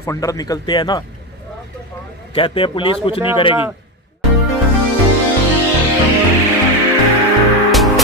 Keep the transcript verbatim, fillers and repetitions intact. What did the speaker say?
Funder निकलते हैं ना, कहते हैं पुलिस कुछ नहीं करेगी।